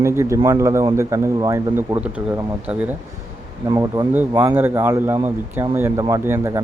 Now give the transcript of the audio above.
இன்றைக்கி டிமாண்டில் தான் வந்து கன்றுகள் வாங்கிட்டு வந்து கொடுத்துட்ருக்குறோமே தவிர நம்மக்கிட்ட வந்து வாங்குறதுக்கு ஆள் இல்லாமல் விற்காம எந்த மாட்டையும் எந்த.